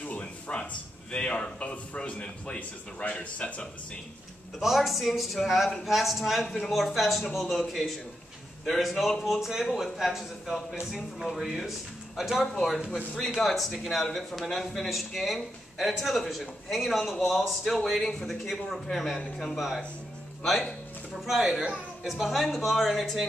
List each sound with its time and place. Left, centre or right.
0.0 s a sound: left
1.1 s a man's voice: left
4.6 s speech: centre
12.9 s speech: centre
21.4 s speech: centre